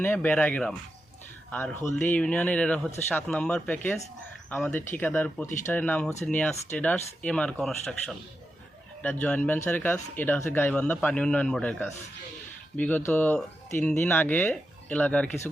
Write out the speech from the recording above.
বেড়াগ্রাম আর হলদিয়া ইউনিয়নের এটা হচ্ছে 7 নম্বর প্যাকেজ। আমাদের ঠিকাদার প্রতিষ্ঠানের নাম হচ্ছে নিয়াজ traders MR construction. এটা জয়েন্ট ভেঞ্চারের কাজ, এটা হচ্ছে গাইবান্ধা পানি উন্নয়ন বোর্ডের কাজ। বিগত 3 দিন আগে এলাকার কিছু